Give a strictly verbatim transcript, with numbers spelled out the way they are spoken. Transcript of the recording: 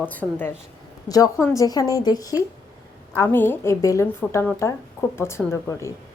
পছন্দের। যখন যেখানেই দেখি আমি এই বেলুন ফোটানোটা খুব পছন্দ করি।